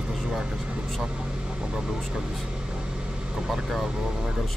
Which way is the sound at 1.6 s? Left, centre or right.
Centre.